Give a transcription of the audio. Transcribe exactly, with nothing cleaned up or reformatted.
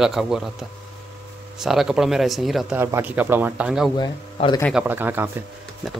रखा हुआ रहता है। सारा कपड़ा मेरा ऐसे ही रहता है और बाकी कपड़ा वहाँ टांगा हुआ है। और दिखाएं कपड़ा कहाँ कहाँ पे, देखो।